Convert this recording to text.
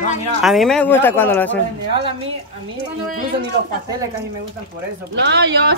A mí me gusta cuando lo hacen. Por lo general a mí incluso ni los pasteles casi me gustan por eso. No, yo